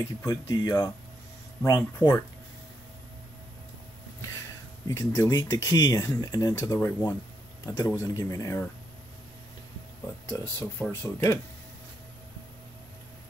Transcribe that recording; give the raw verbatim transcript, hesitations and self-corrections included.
You put the uh, wrong port. You can delete the key and, and enter the right one. I thought it was gonna give me an error, but uh, so far so good.